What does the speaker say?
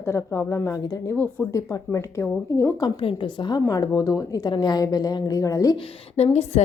ಆ ಥರ ಪ್ರಾಬ್ಲಮ್ ಆಗಿದ್ದರೆ ನೀವು ಫುಡ್ ಡಿಪಾರ್ಟ್ಮೆಂಟ್ಗೆ ಹೋಗಿ ನೀವು ಕಂಪ್ಲೇಂಟು ಸಹ ಮಾಡ್ಬೋದು. ಈ ಥರ ನ್ಯಾಯಬೆಲೆ ಅಂಗಡಿಗಳಲ್ಲಿ ನಮಗೆ.